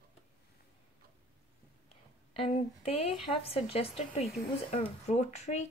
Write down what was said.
And they have suggested to use a rotary